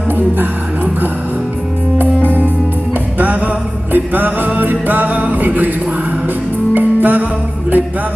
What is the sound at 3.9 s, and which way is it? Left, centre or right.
Music, right.